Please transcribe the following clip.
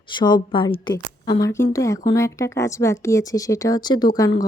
সব বাড়িতে। আমার কিন্তু এখনও একটা কাজ বাকি আছে, সেটা হচ্ছে দোকান ঘর।